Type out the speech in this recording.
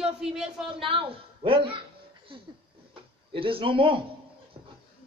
Your female form now? Well, it is no more.